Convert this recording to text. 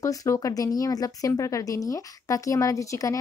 Slow कर देनी है, मतलब सिम पर कर देनी है, ताकि हमारा जो चिकन है।